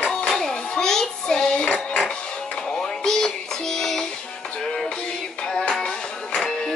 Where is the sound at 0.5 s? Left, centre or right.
Centre.